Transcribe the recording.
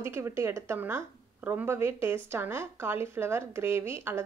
கொதிக்க விட்டு எடுத்தோம்னா ரொம்பவே டேஸ்டான காலிஃப்ளவர் கிரேவி அல்லது.